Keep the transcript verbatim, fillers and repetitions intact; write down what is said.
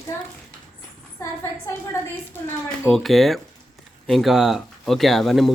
ఇంకా Surf Excel కూడా తీసుకున్నామండి. ఓకే, ఇంకా ఓకే, అవన్నీ.